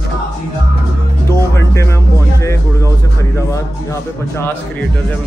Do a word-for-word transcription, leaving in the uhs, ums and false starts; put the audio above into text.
दो घंटे में हम पहुंचे गुड़गांव से फरीदाबाद। यहाँ पे पचास क्रिएटर्स हैं।